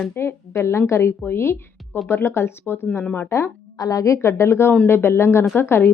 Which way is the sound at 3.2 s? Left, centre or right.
Left.